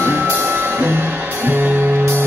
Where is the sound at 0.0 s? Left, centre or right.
Right.